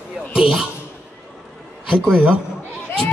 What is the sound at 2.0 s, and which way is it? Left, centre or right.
Speech, centre.